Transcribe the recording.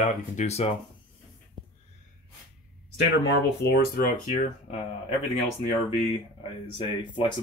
Out, you can do so. Standard marble floors throughout here. Everything else in the RV is a flexible.